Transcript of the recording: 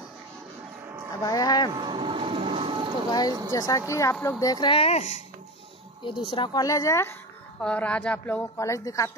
अब आया है। तो गाइस जैसा कि आप लोग देख रहे हैं ये दूसरा कॉलेज है और आज आप लोगों को कॉलेज दिखाते।